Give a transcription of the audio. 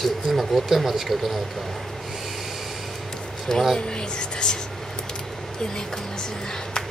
今5点までしかいけないか。しょうがない。嫌な予感がするな。